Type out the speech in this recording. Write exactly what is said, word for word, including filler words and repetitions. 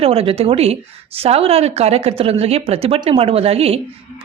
ಅವರ ಜೊತೆಗೂಡಿ ಸಾವಿರಾರು ಕಾರ್ಯಕರ್ತರೊಂದಿಗೆ ಪ್ರತಿಭಟನೆ ಮಾಡುವುದಾಗಿ.